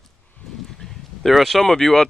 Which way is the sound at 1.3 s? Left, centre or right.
Centre.